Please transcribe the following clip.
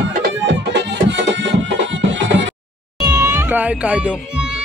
Kaay kaay do.